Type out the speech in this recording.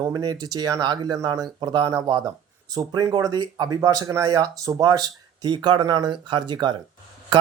Nominate ചെയ്യാനാകില്ലെന്നാണ് പ്രധാന വാദം. Supreme കോടതി അഭിഭാഷകനായ സുഭാഷ് തീക്കാടനാണ് ഹർജിക്കാരൻ.